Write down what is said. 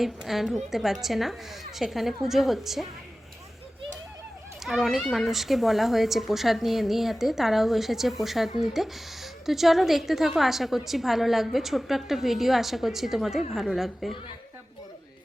ঢুকতে পারছে না, সেখানে পুজো হচ্ছে। আর অনেক মানুষকে বলা হয়েছে প্রসাদ নিয়ে নিয়ে, তারাও এসেছে প্রসাদ নিতে। তো চলো দেখতে থাকো, আশা করছি ভালো লাগবে। ছোট্ট একটা ভিডিও, আশা করছি তোমাদের ভালো লাগবে।